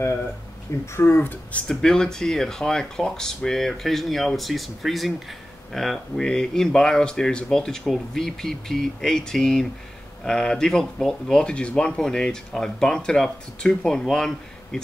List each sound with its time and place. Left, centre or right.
0.9 s speech: left
1.7 s speech: centre